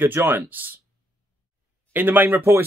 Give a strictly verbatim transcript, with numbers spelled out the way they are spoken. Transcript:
Giants. In the main report, it